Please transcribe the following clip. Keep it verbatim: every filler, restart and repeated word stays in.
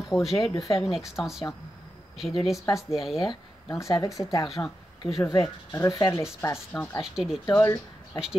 Projet de faire une extension. J'ai de l'espace derrière, donc c'est avec cet argent que je vais refaire l'espace. Donc acheter des tôles, acheter.